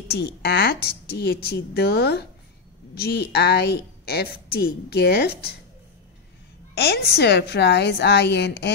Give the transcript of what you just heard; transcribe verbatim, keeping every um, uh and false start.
T at, T H E the, G I F T gift, in surprise, I N.